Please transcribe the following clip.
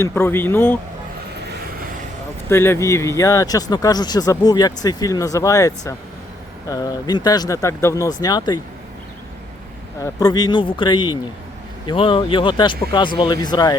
Про війну в Тель-Авіві. Я, чесно кажучи, забув, як цей фільм називається. Він теж не так давно знятий. Про війну в Україні. Його теж показували в Ізраїлі.